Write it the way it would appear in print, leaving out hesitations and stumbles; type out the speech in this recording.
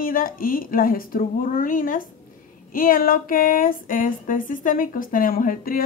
Y las estroburulinas. Y en lo que es sistémicos tenemos el